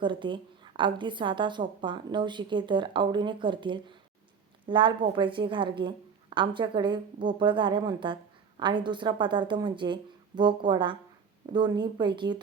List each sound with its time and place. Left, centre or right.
0.0 s a woman's voice: centre